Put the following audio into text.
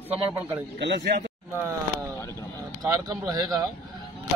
समर्पण करेंगे। कलश यात्रा कार्यक्रम रहेगा।